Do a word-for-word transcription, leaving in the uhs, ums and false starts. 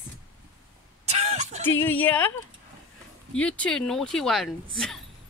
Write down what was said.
Do you hear? You two naughty ones.